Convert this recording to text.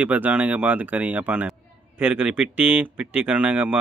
पर जाने के बाद करी अपन ने फिर करी पिट्टी। पिट्टी करने के बाद।